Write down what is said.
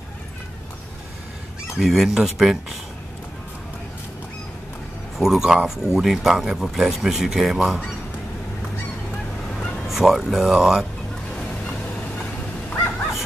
Vi venter spændt. Fotograf Odin Bang er på plads med sit kamera. Folk lader op.